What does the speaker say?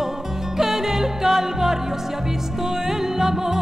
Que en el Calvario se ha visto el amor.